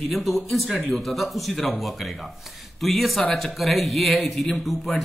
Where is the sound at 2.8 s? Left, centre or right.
Centre.